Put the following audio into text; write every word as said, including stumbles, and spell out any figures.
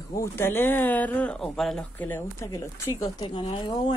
Gusta leer o para los que les gusta que los chicos tengan algo bueno.